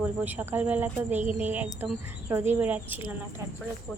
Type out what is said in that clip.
বলবো, সকালবেলা তো দেখলে একদম রোদই বেরাচ্ছিল না, তারপরে।